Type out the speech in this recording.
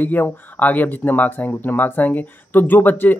गया हूँ, आगे अब जितने मार्क्स आएंगे उतने मार्क्स आएंगे। तो जो बच्चे